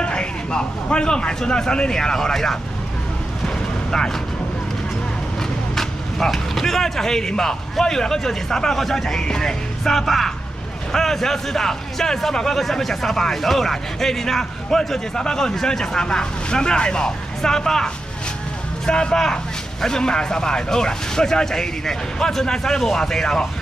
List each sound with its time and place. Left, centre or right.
0.0 s a man's voice: centre
3.4 s vehicle: centre
5.8 s a man's voice: centre